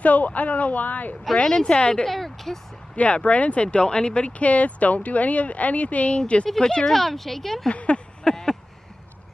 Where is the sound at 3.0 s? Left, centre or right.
Left.